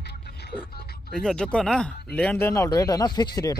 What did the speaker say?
Eco जको ना लेन then वालो रेट है ना, फिक्स रेट।